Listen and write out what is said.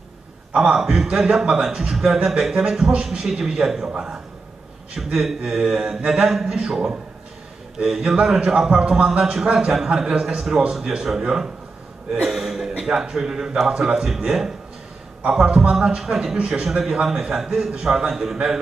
Ama büyükler yapmadan küçüklerden beklemek hoş bir şey gibi gelmiyor bana. Şimdi nedeni şu. Yıllar önce apartmandan çıkarken, hani biraz espri olsun diye söylüyorum. Yani köylülüğümü de hatırlatayım diye. Apartmandan çıkarken 3 yaşında bir hanımefendi dışarıdan geliyor. Merve.